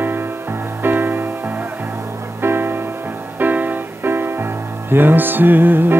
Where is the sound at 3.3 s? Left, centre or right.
Right.